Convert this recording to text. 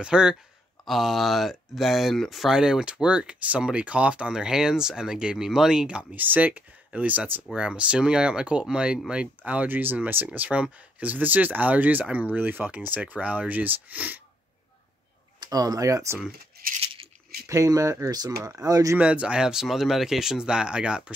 With her. Then Friday I went to work. Somebody coughed on their hands and then gave me money, got me sick. At least that's where I'm assuming I got my cold, my allergies and my sickness from. Because if it's just allergies, I'm really fucking sick for allergies. I got some pain med or some allergy meds. I have some other medications that I got.